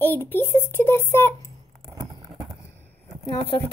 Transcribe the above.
80 pieces to this set. Now let's look at